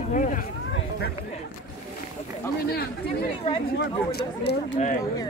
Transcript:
Hey.